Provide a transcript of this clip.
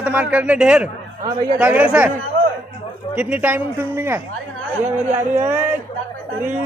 मार करने ढेर। हाँ भैया तगड़े से। कितनी टाइमिंग टूमिंग है भैया? मेरी आ रही है।